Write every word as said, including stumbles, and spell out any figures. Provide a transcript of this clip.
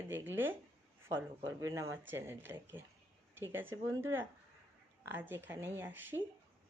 দেখলে ফলো করবেন আমার চ্যানেলটাকে। ঠিক আছে বন্ধুরা, আজ এখানেই আসি।